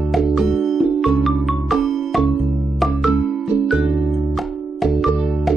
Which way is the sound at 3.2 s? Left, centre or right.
Centre.